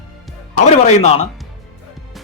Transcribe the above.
അവർ പറയുന്നതാണ്.